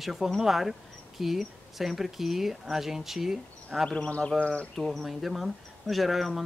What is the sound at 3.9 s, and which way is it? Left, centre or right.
Speech, centre.